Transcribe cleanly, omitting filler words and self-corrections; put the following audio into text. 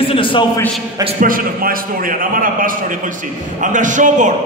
Isn't a selfish expression of my story, and আমার আব্বার story কইছি। আমরা সবর।